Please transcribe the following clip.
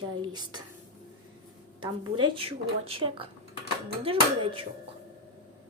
Спеціаліст. Там бурячочек. Будеш бурячок?